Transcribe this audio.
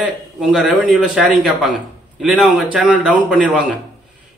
உங்கள் ரெவன்யூவில் ஷேரிங் கேட்பாங்க, இல்லைன்னா உங்கள் சேனல் டவுன் பண்ணிடுவாங்க.